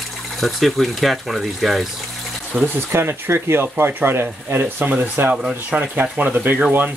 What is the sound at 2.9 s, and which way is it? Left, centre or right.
Speech, right.